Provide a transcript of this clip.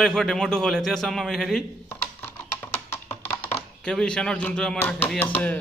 লাইফৰ ডেম'টো হ'ল। এতিয়া চাম আমি হেৰি কেবি ইশানৰ যোনটো আমাৰ হেৰি আছে।